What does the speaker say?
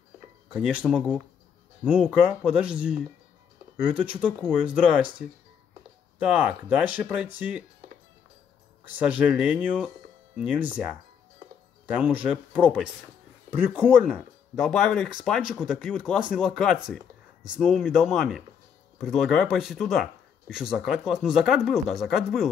Конечно могу. Ну-ка, подожди. Это что такое? Здрасте. Так, дальше пройти, к сожалению, нельзя. Там уже пропасть. Прикольно! Добавили к спанчику такие вот классные локации с новыми домами. Предлагаю пойти туда. Еще закат классный. Ну, закат был, да, закат был.